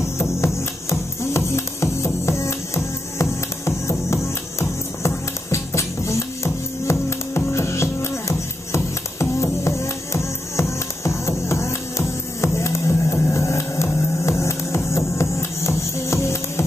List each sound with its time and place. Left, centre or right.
0.2 s music: left